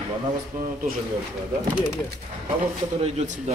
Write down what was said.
Она у вас, по-моему, тоже мертвая, да? Где? А вот, которая идет сюда.